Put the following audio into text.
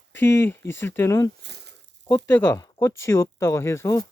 잎이 있을 때는 꽃대가 꽃이 없다고 해서.